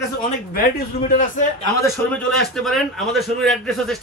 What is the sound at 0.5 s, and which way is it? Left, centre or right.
Speech, left.